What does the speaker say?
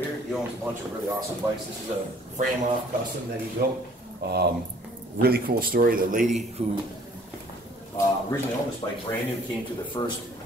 He owns a bunch of really awesome bikes. This is a frame off custom that he built. Really cool story. The lady who originally owned this bike, brand new, came to the first